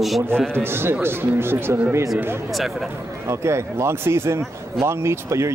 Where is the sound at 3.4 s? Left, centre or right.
Right.